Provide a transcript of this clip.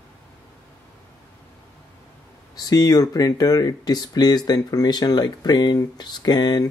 See your printer, it displays the information like print, scan,